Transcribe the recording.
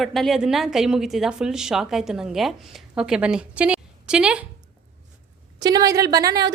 ಒಟ್ಟಿನಲ್ಲಿ ಅದನ್ನು ಕೈ ಮುಗಿತಿದ್ದ, ಫುಲ್ ಶಾಕ್ ಆಯಿತು ನನಗೆ. ಓಕೆ ಬನ್ನಿ ಚಿನ್ನಿ, ಚಿನ್ನಿ, ಚಿನ್ನಮ್ಮ, ಇದ್ರಲ್ಲಿ ಬನಾನ ಯಾವುದು?